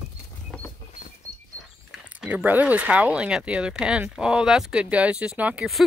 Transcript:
Your brother was howling at the other pen. Oh, that's good, guys. Just knock your food.